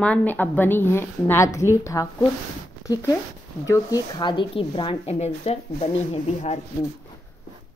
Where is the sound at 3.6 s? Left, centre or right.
Left.